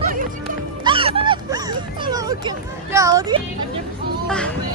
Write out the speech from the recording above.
아, 너무 웃겨. 야, 어디?